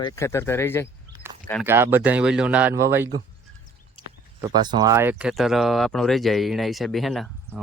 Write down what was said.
એક ખેતર તો રહી જાય, કારણ કે આ બધા ઓયલું ના વવાઈ ગયું, તો પાછું આ એક ખેતર આપણું રહી જાય. એના હિસાબે હે ને.